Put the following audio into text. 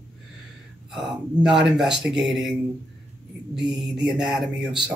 Not investigating the anatomy of